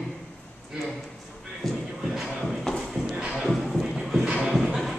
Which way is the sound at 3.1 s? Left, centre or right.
Centre.